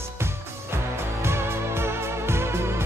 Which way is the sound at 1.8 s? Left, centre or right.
Right.